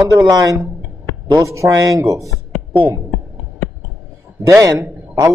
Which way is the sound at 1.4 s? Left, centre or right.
Right.